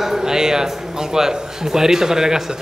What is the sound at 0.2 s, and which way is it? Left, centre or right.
A man's voice, centre.